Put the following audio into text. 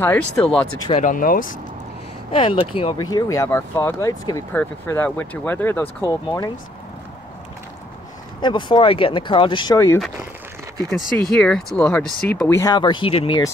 Tires, still lots of tread on those. And looking over here, we have our fog lights. It's going to be perfect for that winter weather, those cold mornings. And before I get in the car, I'll just show you. If you can see here, it's a little hard to see, but we have our heated mirrors.